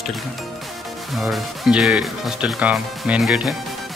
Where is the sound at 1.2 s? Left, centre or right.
Centre.